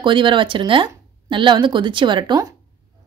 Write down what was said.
கொதி வர வச்சுருங்க. நல்லா வந்து கொதித்து வரட்டும்.